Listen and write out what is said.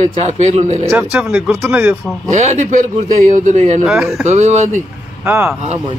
చాలా పేర్లు ఉన్నాయి. చెప్పు చెప్పు, నీకు గుర్తున్నా చెప్పు. ఏ పేర్లు గుర్తే ఏవుతున్నాయి 9 మంది. మంచి.